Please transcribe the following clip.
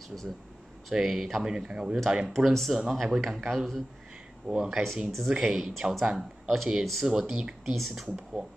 是不是？所以他们有点尴尬，我就找点不认识的，然后还不会尴尬，是不是？我很开心，这次可以挑战，而且是我第一次突破。